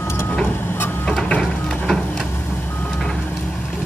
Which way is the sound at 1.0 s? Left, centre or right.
Centre.